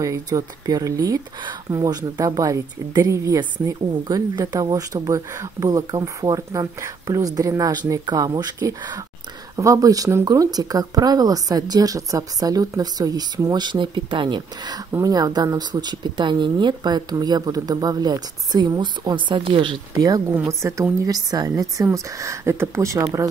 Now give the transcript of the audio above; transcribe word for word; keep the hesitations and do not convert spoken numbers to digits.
Идет перлит, можно добавить древесный уголь для того, чтобы было комфортно, плюс дренажные камушки. В обычном грунте, как правило, содержится абсолютно все, есть мощное питание. У меня в данном случае питания нет, поэтому я буду добавлять цимус. Он содержит биогумус, это универсальный цимус, это почвообразующий.